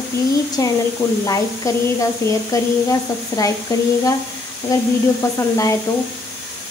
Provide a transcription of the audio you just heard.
Please channel को like करिएगा, share करिएगा, सब्सक्राइब करिएगा अगर वीडियो पसंद आए तो।